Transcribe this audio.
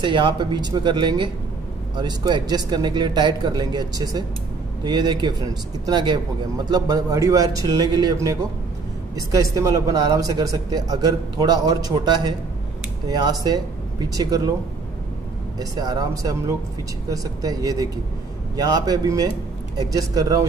यहाँ पे बीच में कर लेंगे और इसको एडजस्ट करने के लिए टाइट कर लेंगे अच्छे से। तो ये देखिए फ्रेंड्स, इतना गैप हो गया, मतलब बड़ी वायर छीलने के लिए अपने को इसका इस्तेमाल अपन आराम से कर सकते हैं। अगर थोड़ा और छोटा है तो यहाँ से पीछे कर लो, ऐसे आराम से हम लोग पीछे कर सकते हैं। ये देखिए यहाँ पे अभी मैं एडजस्ट कर रहा हूँ।